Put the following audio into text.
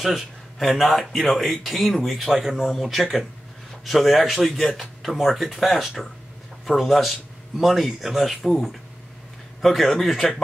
And not, 18 weeks like a normal chicken. So they actually get to market faster for less money and less food. Okay, let me just check.